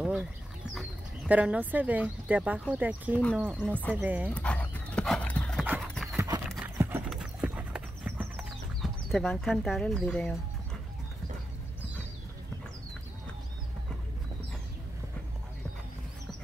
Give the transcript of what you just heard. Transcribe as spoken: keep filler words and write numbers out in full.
Pero no se ve, de abajo de aquí no, no se ve. Te va a encantar el video.